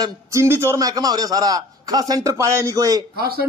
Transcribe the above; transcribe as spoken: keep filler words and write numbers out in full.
चिंदी चोर महकमा हो रहा सारा, खास सेंटर पाया नहीं कोई। खास।